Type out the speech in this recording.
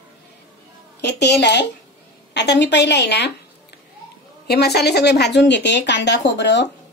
हे तेल आहे. आता मी पहिला आहे ना हे मसाले सगळे भाजून घेते, कांदा, खोबरं.